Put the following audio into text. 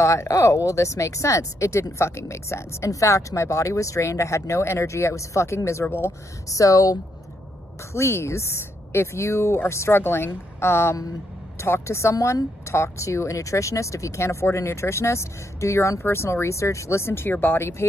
Thought, oh, well, this makes sense. It didn't fucking make sense. In fact, my body was drained. I had no energy. I was fucking miserable. So please, if you are struggling, talk to someone, talk to a nutritionist. If you can't afford a nutritionist, do your own personal research, listen to your body, pay